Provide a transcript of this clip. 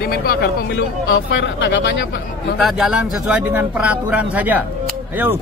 Menko agar pemilu fair, tanggapannya Pak? Kita jalan sesuai dengan peraturan saja. Ayo.